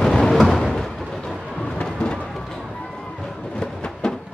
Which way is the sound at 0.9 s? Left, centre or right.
Centre.